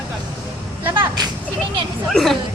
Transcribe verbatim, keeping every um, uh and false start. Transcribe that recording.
แล้วแบบที่ไม่เนียนที่สุดคือ